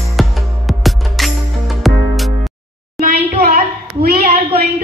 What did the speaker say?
Morning to all. We are going